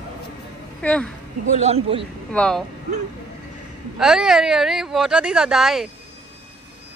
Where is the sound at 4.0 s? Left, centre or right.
Centre.